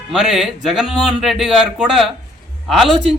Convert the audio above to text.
మరి జగన్మోహన్ రెడ్డి గారు కూడా ఆలోచించి.